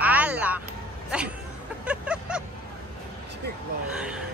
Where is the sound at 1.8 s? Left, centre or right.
Centre.